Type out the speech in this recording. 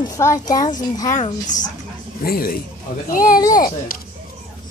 £5,000. Really? Yeah, look.